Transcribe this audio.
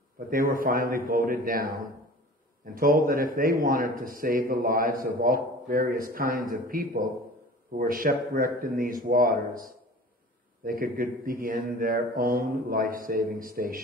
But they were finally voted down and told that if they wanted to save the lives of all various kinds of people who were shipwrecked in these waters, they could begin their own life-saving station.